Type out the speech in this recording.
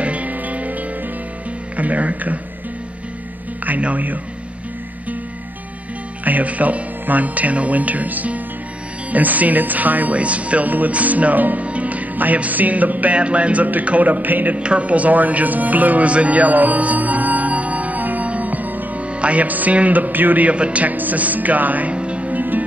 America, I know you. I have felt Montana winters and seen its highways filled with snow. I have seen the badlands of Dakota painted purples, oranges, blues, and yellows. I have seen the beauty of a Texas sky.